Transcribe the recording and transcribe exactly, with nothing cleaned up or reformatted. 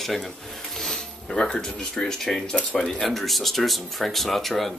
And the records industry has changed. That's why the Andrews Sisters and Frank Sinatra and